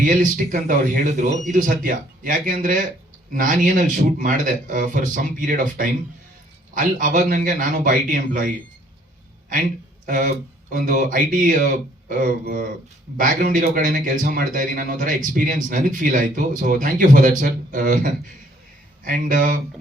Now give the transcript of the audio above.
Realistic ಅಂತ ಅವ್ರು ಹೇಳಿದ್ರು. ಇದು ಸತ್ಯ. ಯಾಕೆಂದ್ರೆ ನಾನು ಏನಲ್ಲಿ ಶೂಟ್ ಮಾಡಿದೆ for some period of time ಅಲ್ಲಿ, ಅವಾಗ ನನಗೆ ನಾನೊಬ್ಬ IT employee and ಒಂದು IT background ಇರೋ ಕಡೆನೇ ಕೆಲಸ ಮಾಡ್ತಾ ಇದ್ದೀನಿ ಅನ್ನೋ ಥರ ಎಕ್ಸ್ಪೀರಿಯನ್ಸ್ ನನಗೆ ಫೀಲ್ ಆಯಿತು. So thank you for that, sir. And.